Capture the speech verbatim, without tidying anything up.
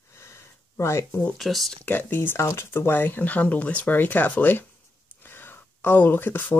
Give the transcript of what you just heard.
Right, we'll just get these out of the way and handle this very carefully. Oh, look at the foil.